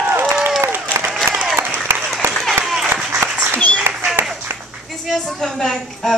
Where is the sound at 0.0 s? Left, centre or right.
Right.